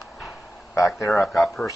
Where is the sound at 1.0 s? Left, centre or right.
Left.